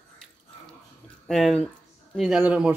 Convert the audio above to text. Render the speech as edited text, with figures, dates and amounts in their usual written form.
And need a little bit more.